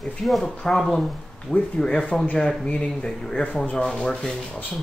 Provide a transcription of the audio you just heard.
If you have a problem with your earphone jack, meaning that your earphones aren't working or some